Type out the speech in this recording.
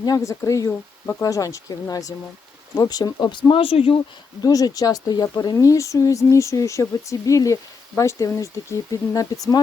Днях закрию баклажанчиків на зиму. В общем, обсмажую, дуже часто я перемішую, змішую, щоб оці білі, бачите, вони ж такі на підсмажені.